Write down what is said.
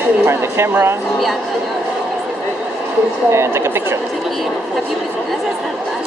Find the camera and take a picture.